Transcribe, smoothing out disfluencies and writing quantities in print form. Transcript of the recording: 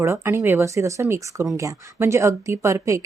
आणि व्यवस्थित असं मिक्स करून घ्या, म्हणजे अगदी परफेक्ट.